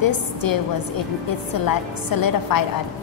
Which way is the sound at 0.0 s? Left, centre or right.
Left.